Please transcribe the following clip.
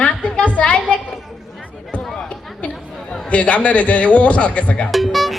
নাতির কাছে আইলে হে জামনে রে যে ও সার গেছে গা।